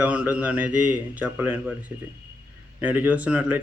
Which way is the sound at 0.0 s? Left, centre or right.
Centre.